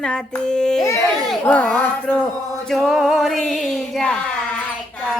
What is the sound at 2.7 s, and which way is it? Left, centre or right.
Music, centre.